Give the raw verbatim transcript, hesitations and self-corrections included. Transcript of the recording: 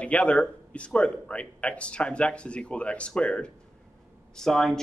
Together, you square them, right? X times x is equal to x squared. Sine